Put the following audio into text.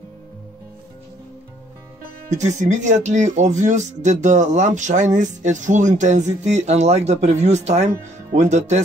It is immediately obvious that the lamp shines at full intensity, unlike the previous time when the test